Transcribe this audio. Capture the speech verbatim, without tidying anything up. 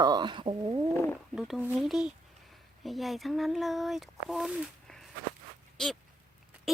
โอ้ ดูตรงนี้ดิ ใหญ่ๆทั้งนั้นเลยทุกคน อิบ